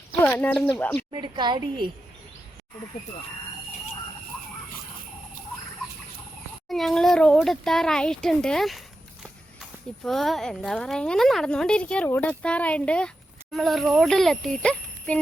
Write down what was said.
പോവാം, നടന്നു പോവാം. എടുക്കാടിയേ, എടുത്തിട്ട് വാ. ഞങ്ങൾ റോഡ് എത്താറായിട്ടുണ്ട്. ഇപ്പോൾ എന്താ പറയുക, ഇങ്ങനെ നടന്നുകൊണ്ടിരിക്കുക. റോഡ് എത്താറായിട്ടുണ്ട്. നമ്മൾ റോഡിലെത്തിയിട്ട് പിന്നെ.